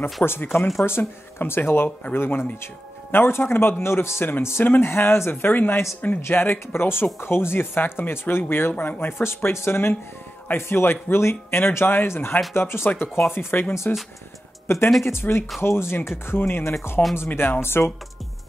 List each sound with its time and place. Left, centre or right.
0.2 s speech: left
14.7 s speech: left
17.0 s speech: left
17.6 s speech: left